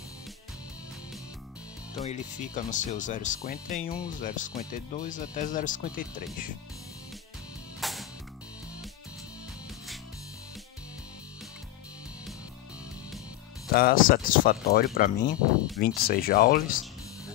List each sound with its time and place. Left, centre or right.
2.0 s speech: centre
7.8 s music: centre
13.7 s speech: centre